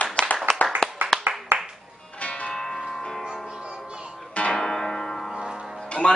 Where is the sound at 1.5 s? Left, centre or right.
Right.